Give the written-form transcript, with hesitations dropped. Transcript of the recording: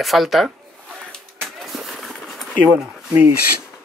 Falta. Y bueno, mis